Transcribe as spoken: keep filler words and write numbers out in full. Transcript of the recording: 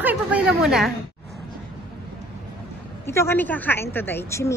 Okay, bye-bye na muna. Dito kami kakain today. Chimi.